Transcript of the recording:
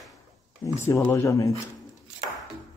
em seu alojamento.